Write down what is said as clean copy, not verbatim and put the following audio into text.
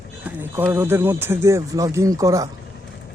এই কড়া রোদের মধ্যে দিয়ে ভ্লগিং করা।